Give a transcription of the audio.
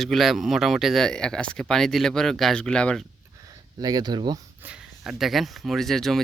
ঘাসগুলা মোটামুটি আজকে পানি দিলে পরে ঘাসগুলো আবার লেগে ধরবো। আর দেখেন মরিচের জমি।